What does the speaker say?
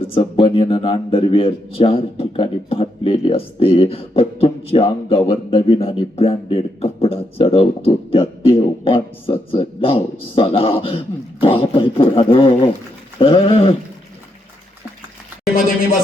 बनियन आणि अंडरवेअर चार ठिकाणी फाटलेली असते, पण तुमच्या अंगावर नवीन आणि ब्रँडेड कपडा चढवतो त्या देव माणसाचं नाव सला बाप आहे पुराणो. मध्ये मी.